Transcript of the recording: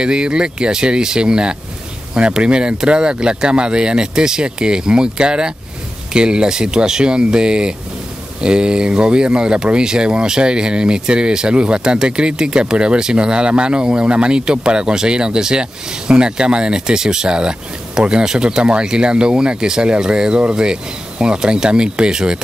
Pedirle que ayer hice una primera entrada, la cama de anestesia, que es muy cara, que la situación de el gobierno de la provincia de Buenos Aires en el Ministerio de Salud es bastante crítica, pero a ver si nos da la mano, una manito para conseguir, aunque sea una cama de anestesia usada, porque nosotros estamos alquilando una que sale alrededor de unos 30.000 pesos.